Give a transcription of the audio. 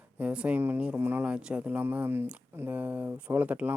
விவசாயம் பண்ணி ரொம்ப நாள் ஆச்சு. அதுவும் இல்லாமல் அந்த சோளத்தட்டெலாம்.